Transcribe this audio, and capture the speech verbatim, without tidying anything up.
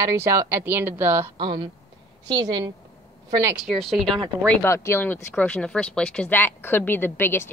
Batteries out at the end of the um, season for next year, so you don't have to worry about dealing with this corrosion in the first place, because that could be the biggest